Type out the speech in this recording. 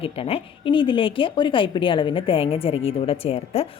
കിട്ടണേ. ഇനി ഇതിലേക്ക് ഒരു കൈപ്പിടി അളവിന് തേങ്ങ ചിരകിയതൂടെ ചേർത്ത്